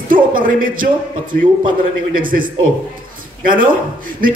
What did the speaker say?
Stroke pang remedyo, patsuyupan na ni unyag sis. Oh. Ngano? Ni.